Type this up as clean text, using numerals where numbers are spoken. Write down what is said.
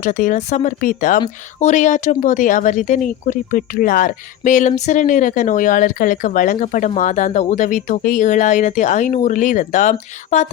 சமர்ப்பித்து உரையாற்றும் போதே அவர் இதனை குறிப்பிட்டுள்ளார். மேலும் சிறுநீரக நோயாளர்களுக்கு வழங்கப்படும் மாதாந்த உதவித்தொகை 7,500 10,000.